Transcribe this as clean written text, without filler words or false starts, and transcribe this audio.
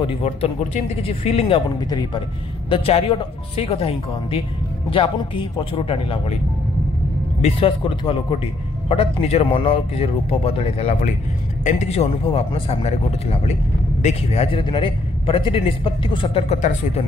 ପରିବର୍ତ୍ତନ କରୁଛି, ଏମିତି କିଛି ଫିଲିଂ ଆପଣଙ୍କ ଭିତରେ ହେଇପାରେ। ଦ ଚାରିଅଟ୍ ସେଇ କଥା ହିଁ କହନ୍ତି ଯେ ଆପଣଙ୍କୁ କେହି ପଛରୁ ଟାଣିଲା ଭଳି, ବିଶ୍ୱାସ କରୁଥିବା ଲୋକଟି ହଠାତ୍ ନିଜର ମନ, ନିଜର ରୂପ ବଦଳାଇ ଦେଲା ଭଳି ଏମିତି କିଛି ଅନୁଭବ ଆପଣ ସାମ୍ନାରେ ଘଟୁଥିଲା ଭଳି ଦେଖିବେ। ଆଜିର ଦିନରେ ପ୍ରତିଟି ନିଷ୍ପତ୍ତିକୁ ସତର୍କତାର ସହିତ।